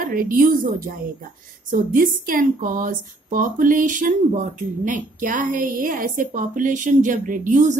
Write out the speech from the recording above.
Reduce हो जाएगा। So this can cause population bottleneck. क्या है ये? ऐसे पॉपुलेशन जब रिड्यूस